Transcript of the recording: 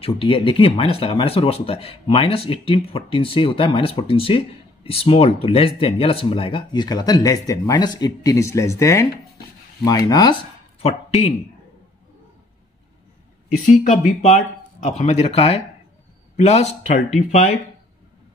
छोटी है, लेकिन ये माइनस लगा, माइनस में रिवर्स होता है, -18 14 से होता है, -14 से स्मॉल, तो लेस देन ये वाला सिंबल आएगा, ये कहलाता है less than, -18 is less than -14। इसी का बी पार्ट अब हमें दे रखा है +35।